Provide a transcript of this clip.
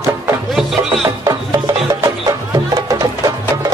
Boo soxlaa.